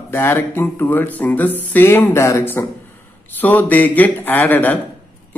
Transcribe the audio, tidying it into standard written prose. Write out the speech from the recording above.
Directing towards in the same direction. So they get added up.